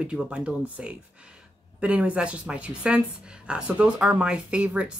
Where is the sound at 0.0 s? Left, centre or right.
Centre.